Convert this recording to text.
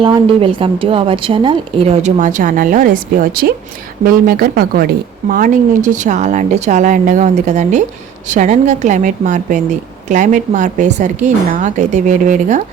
Hello అండి, welcome to our channel. ఈరోజు మా ఛానల్లో రెసిపీ వచ్చి meal maker pakodi. Morning నుంచి చాలా అంటే చాలా ఎండగా ఉంది కదండి. సడన్గా క్లైమేట్ మారిపోయింది. క్లైమేట్ మారిపోయేసరికి నాకైతే వేడివేడిగా